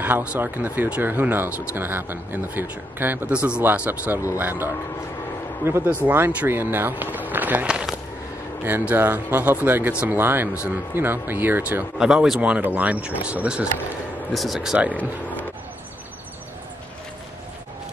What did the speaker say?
House ark in the future. Who knows what's going to happen in the future, okay? But this is the last episode of the land ark. We're going to put this lime tree in now, okay? And, well, hopefully I can get some limes in, you know, a year or two. I've always wanted a lime tree, so this is exciting.